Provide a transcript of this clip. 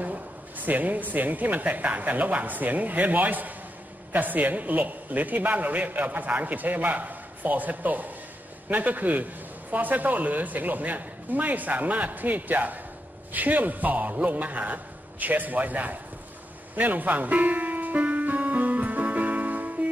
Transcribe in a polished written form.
เสียงที่มันแตกต่างกันระหว่างเสียง head voice กับเสียงหลบ หรือที่บ้านเราเรียกภาษาอังกฤษใช้ว่า falsetto นั่นก็คือ falsetto หรือเสียงหลบเนี่ยไม่สามารถที่จะ เชื่อมต่อลงมาหา chest voice ได้ เนี่ยลองฟัง